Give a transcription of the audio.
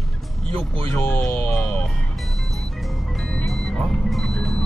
よっこいしょ。あ。